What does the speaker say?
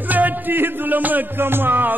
बेटी जुल्म कमा।